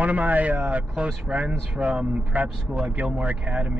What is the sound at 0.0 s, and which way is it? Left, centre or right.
Speech, right.